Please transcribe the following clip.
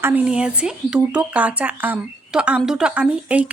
আমি নিয়েছি দুটো কাঁচা আম। তো আম দুটো আমি এই